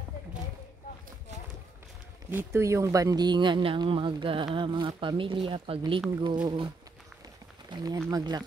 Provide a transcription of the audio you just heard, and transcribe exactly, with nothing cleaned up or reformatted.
Dito yung bandingan ng mag, uh, mga pamilya pag Linggo. Ayan, maglakad.